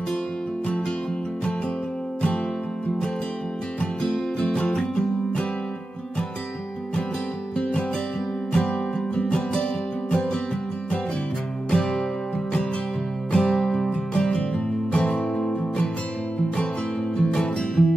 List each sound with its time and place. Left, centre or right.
4.0 s music: centre
8.5 s music: left
11.7 s music: centre
13.3 s music: left
17.2 s music: left